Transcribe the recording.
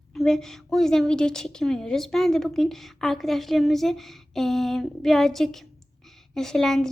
Ve o yüzden video çekemiyoruz. Ben de bugün arkadaşlarımızı birazcık neşelendireyim.